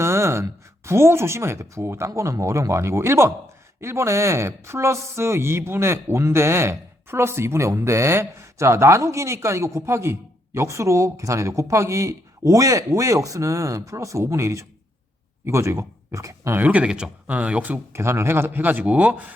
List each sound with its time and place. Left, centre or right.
0.0 s a sound: right
0.9 s speech: right
2.0 s speech: right
16.6 s speech: right
17.9 s a man's voice: right